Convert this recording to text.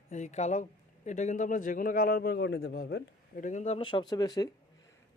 এই কালো, এটা কিন্তু আপনার যে কোনো কালার উপর করে নিতে পারবেন। এটা কিন্তু আপনার সবচেয়ে বেশি।